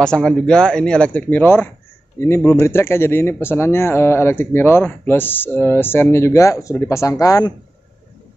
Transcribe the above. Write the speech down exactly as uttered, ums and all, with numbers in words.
Pasangkan juga ini electric mirror. Ini belum retract ya, jadi ini pesanannya uh, electric mirror plus uh, sennya juga sudah dipasangkan.